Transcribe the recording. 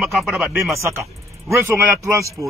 Kampala badde e Masaka lw'ensonga ya transport.